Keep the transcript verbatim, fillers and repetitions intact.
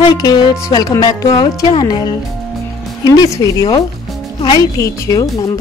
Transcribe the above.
Hi kids, welcome back to our channel. In this video, I'll teach you number.